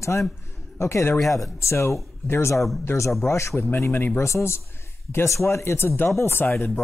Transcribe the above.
Time. Okay, there we have it. So there's our brush with many, many bristles. Guess what? It's a double-sided brush.